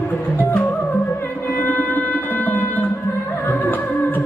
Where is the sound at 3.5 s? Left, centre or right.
Left.